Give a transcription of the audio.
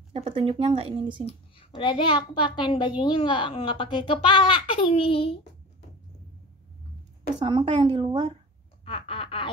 Ada petunjuknya nggak ini di sini? Udah deh, aku pakein bajunya nggak pakai kepala ini. Sama kayak yang di luar. A A A.